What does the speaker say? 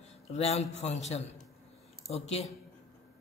Ramp function. Okay.